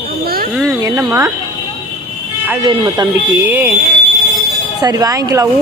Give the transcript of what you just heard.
என்னம்மா அது வேணுமா தம்பிக்கு? சரி வாங்கிக்கலாம்.